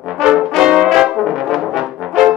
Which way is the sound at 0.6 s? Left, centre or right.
Centre.